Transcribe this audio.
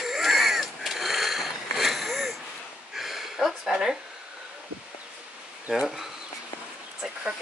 It looks better. Yeah. It's like crooked.